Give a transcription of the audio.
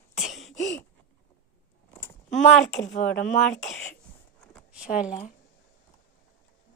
Marker bu arada, marker. Şöyle.